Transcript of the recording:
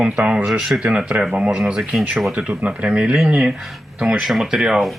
Там вже шити не треба, можна закінчувати тут на прямій лінії, тому що матеріал.